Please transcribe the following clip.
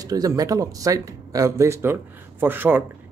Is a metal oxide varistor, for short.